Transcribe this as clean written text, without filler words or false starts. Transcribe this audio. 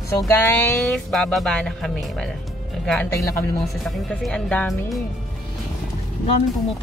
So guys, bababa na kami. Nag-aantay lang kami ng mga sasakyan kasi ang dami. Ang dami pumupunta.